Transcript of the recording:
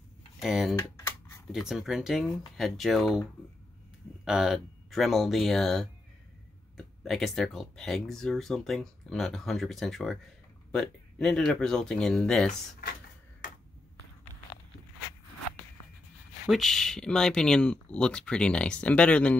And did some printing, had Joe Dremmel the, I guess they're called pegs or something. I'm not 100% sure. But it ended up resulting in this, which, in my opinion, looks pretty nice, and better than